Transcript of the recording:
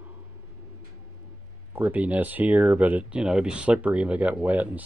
Grippiness here, but it, you know, it'd be slippery if it got wet and